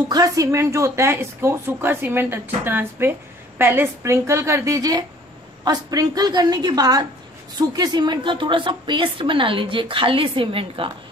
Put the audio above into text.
सूखा सीमेंट जो होता है, इसको सूखा सीमेंट अच्छी तरह इस पे पहले स्प्रिंकल कर दीजिए और स्प्रिंकल करने के बाद सूखे सीमेंट का थोड़ा सा पेस्ट बना लीजिए, खाली सीमेंट का।